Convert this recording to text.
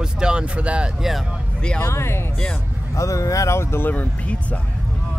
Was done for that, yeah. The album. Nice. Yeah. Other than that, I was delivering pizza.